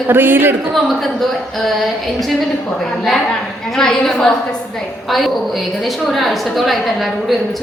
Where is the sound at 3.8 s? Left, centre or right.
Centre.